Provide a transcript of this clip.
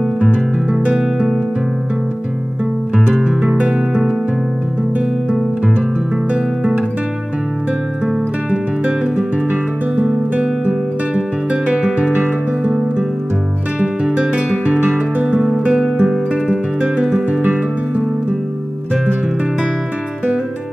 (no speech)